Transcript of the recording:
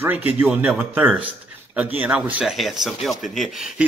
Drink it, you'll never thirst. Again, I wish I had some help in here. He